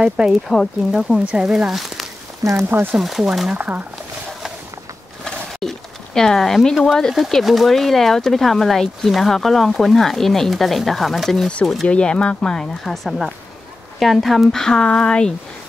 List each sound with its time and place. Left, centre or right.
0.0 s speech: centre
1.7 s speech: centre
2.7 s speech: right
3.0 s speech: centre
3.5 s speech: right
5.2 s pigeon: centre
7.0 s speech: centre
11.4 s speech: centre